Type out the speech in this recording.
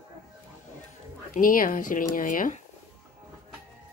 Ini ya hasilnya ya.